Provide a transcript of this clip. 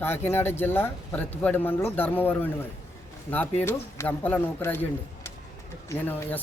కాకినాడ జిల్లా ప్రత్తిపాడు మండలం ధర్మవరం అండి. మరి నా పేరు గంపల నూకరాజు అండి. నేను.